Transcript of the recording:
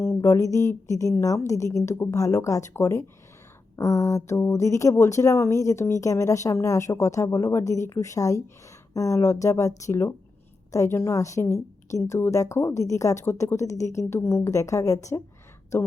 ডলিদি দিদির নাম, দিদি কিন্তু খুব ভালো কাজ করে। তো দিদিকে বলছিলাম আমি যে তুমি ক্যামেরার সামনে আসো, কথা বলো, বাট দিদি একটু শাই, লজ্জা পাচ্ছিল, তাই জন্য আসেনি। কিন্তু দেখো দিদি কাজ করতে করতে দিদির কিন্তু মুখ দেখা গেছে। তো।